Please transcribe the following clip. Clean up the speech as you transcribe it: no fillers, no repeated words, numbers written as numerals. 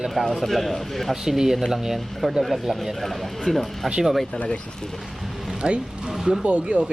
Tao sa vlog. Actually, ano lang yan. For the vlog lang yan talaga. Sino? Actually, mabait talaga si Steven. Ay, yung pogi, okay.